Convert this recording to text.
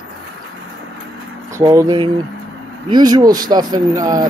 Clothing, usual stuff in